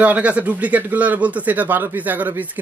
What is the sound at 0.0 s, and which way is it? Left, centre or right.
Speech, centre.